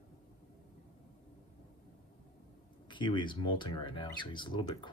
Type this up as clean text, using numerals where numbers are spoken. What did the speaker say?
Kiwi's molting right now, so he's a little bit